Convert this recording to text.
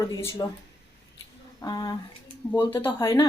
দিয়েছিল। বলতে তো হয় না।